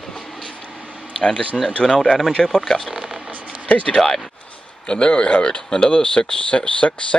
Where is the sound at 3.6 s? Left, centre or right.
Left.